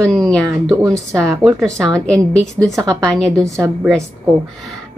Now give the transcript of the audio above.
Niya doon sa ultrasound and based doon sa kapa niya doon sa breast ko.